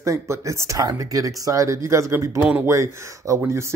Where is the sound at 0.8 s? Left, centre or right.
Right.